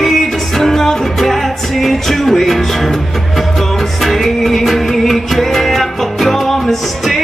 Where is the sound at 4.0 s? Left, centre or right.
Centre.